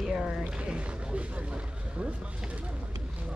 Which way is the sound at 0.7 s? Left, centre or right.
Right.